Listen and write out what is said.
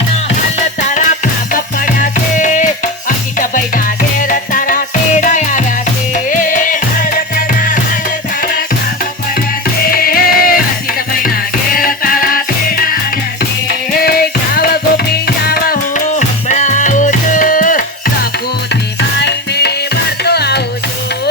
હાલ તારા કામ પડ્યા છે, અજીતભાઈ ના ઘેર તારા તેડા આવ્યા છે. હાલ તારા કામ પડ્યા છે, અજીતભાઈ ના ઘેર તારા તેડા આવ્યા છે. જાવ ગોપી જાવ, હું હમણાં આવું છું, સખુતી બાઈને મળતો આવું છું.